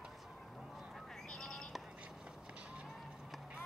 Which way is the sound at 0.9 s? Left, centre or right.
Centre.